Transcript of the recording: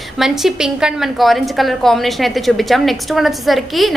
మంచి pink and మనకి orange colour combination అయితే చూపించాం. నెక్స్ట్ వన్ వచ్చేసరికి.